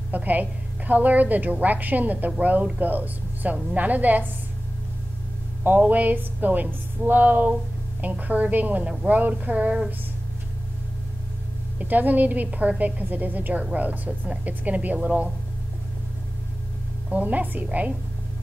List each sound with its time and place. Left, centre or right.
0.1 s a woman's voice: right
5.6 s a woman's voice: right
11.8 s a woman's voice: right
17.1 s a woman's voice: right